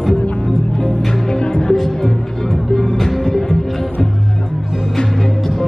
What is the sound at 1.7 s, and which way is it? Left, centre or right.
Music, centre.